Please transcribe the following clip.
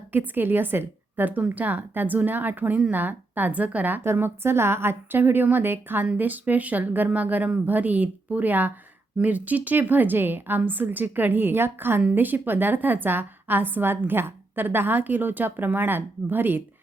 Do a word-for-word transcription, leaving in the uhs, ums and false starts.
नक्कीच केली असेल. तर तुमच्या त्या जुन्या आठवणींना ताजं करा. तर मग चला, आजच्या व्हिडिओमध्ये खानदेश स्पेशल गरमागरम भरीत, पुऱ्या, मिरचीचे भजे, आमसूलची कढी या खानदेशी पदार्थाचा आस्वाद घ्या. तर दहा किलोच्या प्रमाणात भरीत.